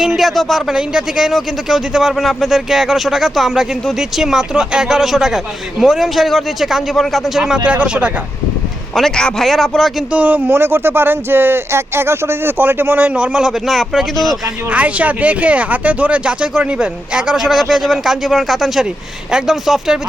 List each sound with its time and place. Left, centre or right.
0.0 s speech: centre
7.3 s speech: centre
9.0 s a man's voice: centre
10.1 s speech: right
10.5 s speech: right
13.0 s speech: right
13.7 s speech: centre
14.7 s speech: right
17.3 s speech: centre